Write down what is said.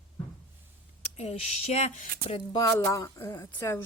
Ще придбала, це.